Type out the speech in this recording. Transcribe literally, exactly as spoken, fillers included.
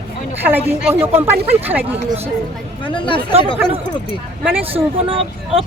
Khalaidi, onno company phan khalaidi hino chwng. Mane chwng bono.